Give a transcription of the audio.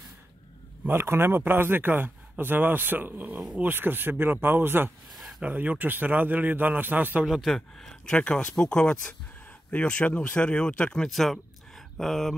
Marko, nema praznika za vas, Uskrs je bila pauza, juče ste radili, danas nastavljate, čeka vas Pukovac, još jednu seriju utakmica.